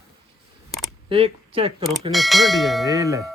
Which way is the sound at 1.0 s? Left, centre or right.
Centre.